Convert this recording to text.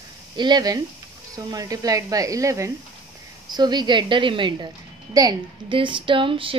11. So multiplied by 11. So we get the remainder. Then this term